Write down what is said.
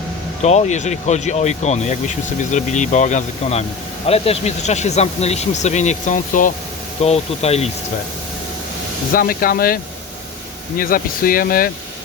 To jeżeli chodzi o ikony, jakbyśmy sobie zrobili bałagan z ikonami. Ale też w międzyczasie zamknęliśmy sobie niechcąco tą tutaj listwę. Zamykamy, nie zapisujemy.